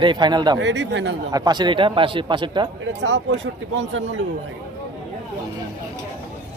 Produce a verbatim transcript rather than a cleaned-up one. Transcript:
এই ফাইনাল দাম? এটাই ফাইনাল দাম। আর পাশের এটা, পাশের পাশেরটা? এটা চা পঁয়ষট্টি, পঞ্চান্ন নেবো ভাই।